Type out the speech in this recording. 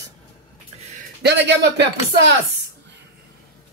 Then I get my pepper sauce.